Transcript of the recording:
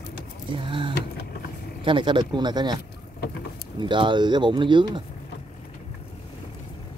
Yeah. Cái này cá đực luôn nè cả nhà. Trời, cái bụng nó dướng nè.